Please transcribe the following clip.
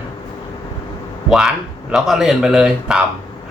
หวานเราก็เล่นไปเลยต่ำ